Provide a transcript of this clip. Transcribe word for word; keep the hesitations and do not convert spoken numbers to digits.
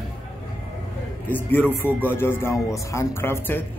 This beautiful, gorgeous gown was handcrafted.